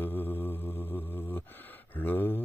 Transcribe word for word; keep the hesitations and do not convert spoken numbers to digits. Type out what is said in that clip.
Le.